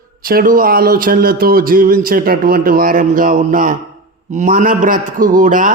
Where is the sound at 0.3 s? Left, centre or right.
Right.